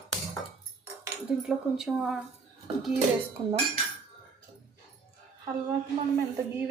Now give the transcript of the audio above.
దీంట్లో కొంచెం గీ వేసుకుందాం. హల్వాకి మనం ఎంత గీ